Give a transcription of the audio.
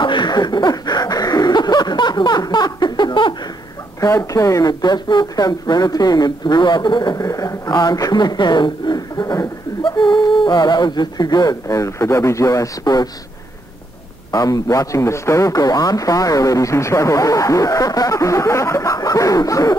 Pat K, in a desperate attempt for entertainment, threw up on command. Oh, that was just too good. And for WGLS Sports, I'm watching the stove go on fire, ladies and gentlemen.